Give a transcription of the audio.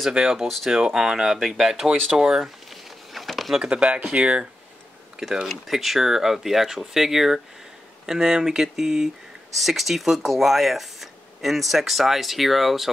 It's available still on BigBad Toy Store. Look at the back here. Get the picture of the actual figure. And then we get the 60-foot Goliath, insect-sized hero. So